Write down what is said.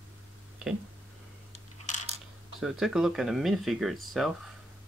Okay, so take a look at the minifigure itself.